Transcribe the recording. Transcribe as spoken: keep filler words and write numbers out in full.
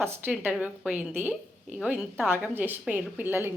First ఇంటర్వ్యూకి పోయింది. ఇగో ఇంత ఆగం చేసి పోయిర్రు పిల్లలు.